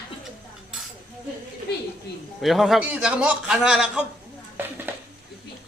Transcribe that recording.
ไปห้องครับ นี่กะเหมาะขนาดแล้วครับ